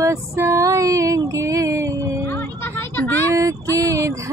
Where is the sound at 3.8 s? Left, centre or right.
Right.